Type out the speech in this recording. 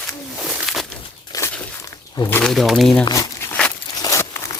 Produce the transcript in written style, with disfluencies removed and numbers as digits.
โอ้โห ดอกนี้นะครับ